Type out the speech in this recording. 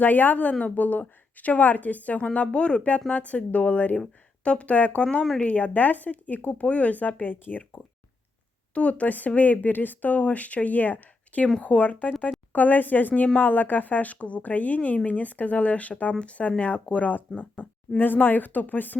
Заявлено було, що вартість цього набору 15 доларів, тобто економлю я 10 і купую за п'ятірку. Тут ось вибір із того, що є в Tim Hortons. Колись я знімала кафешку в Україні, і мені сказали, що там все неакуратно. Не знаю, хто посмів.